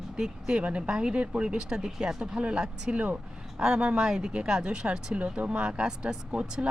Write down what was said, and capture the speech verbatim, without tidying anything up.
দেখতে, মানে বাইরের পরিবেশটা দেখতে এত ভালো লাগছিল। আর আমার মা এদিকে কাজও সারছিল, তো মা কাজ টাজ করছিল।